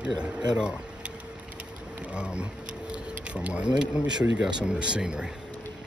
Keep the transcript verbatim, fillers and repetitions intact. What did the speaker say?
Yeah, at all. Um, from uh, let, let me show you guys some of the scenery.